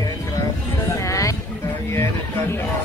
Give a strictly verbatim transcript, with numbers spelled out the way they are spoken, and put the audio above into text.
So nice. Está bien, está todo.